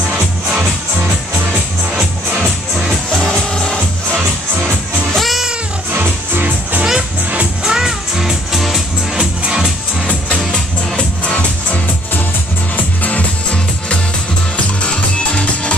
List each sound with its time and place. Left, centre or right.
2.0 s music: centre
3.3 s music: centre
5.1 s music: centre
5.9 s music: right
6.8 s music: centre
9.2 s music: centre
11.3 s music: left